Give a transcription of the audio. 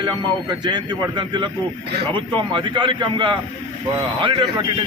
ఒక జయంతి వర్ధంతులకు ప్రభుత్వం అధికారికంగా హాలిడే ప్రకటించింది.